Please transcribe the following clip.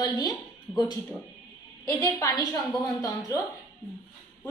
নিয়ে গঠিত। এদের পানি সংবহন তন্ত্র।